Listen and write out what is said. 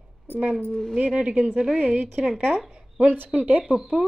మనం నేరేడు గింజలు వేయించినాక ఒలుచుకుంటే పప్పు.